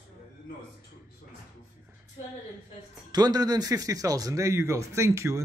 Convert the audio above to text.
No, it's two, this one's 250. 250. 250,000. There you go. Thank you.